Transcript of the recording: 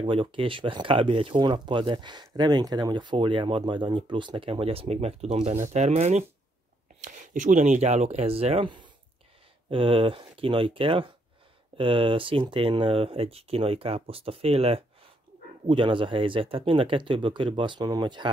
Vagyok késve, kb. Egy hónappal, de reménykedem, hogy a fóliám ad majd annyi plusz nekem, hogy ezt még meg tudom benne termelni. És ugyanígy állok ezzel, kínai kell, szintén egy kínai káposztaféle, ugyanaz a helyzet. Tehát mind a kettőből körülbelül azt mondom, hogy